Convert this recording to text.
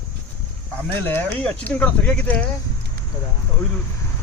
ಆಮೇಲೆ ಈ ಹಚ್ಚಿನ ಕಡೆ ಸರಿಯಾಗಿದೆ. ಇದು.